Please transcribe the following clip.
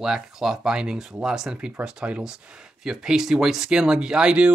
Black cloth bindings with a lot of Centipede Press titles. If you have pasty white skin like I do,